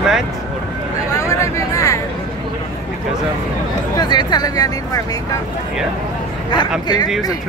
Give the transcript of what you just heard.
Mad? Why would I be mad? Because you're telling me I need more makeup? Yeah. I'm telling you use a